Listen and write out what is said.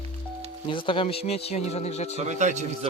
Nie zostawiamy śmieci ani żadnych rzeczy. Pamiętajcie, widzowie.